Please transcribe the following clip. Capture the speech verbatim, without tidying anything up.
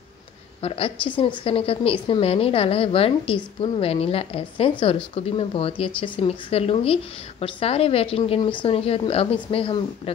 और अच्छे से मिक्स करने के बाद में इसमें मैंने डाला है one teaspoon vanilla essence और उसको भी मैं बहुत ही अच्छे से मिक्स कर लूँगी। और सारे wait ingredient mix होने के बाद में अब इसमें हम।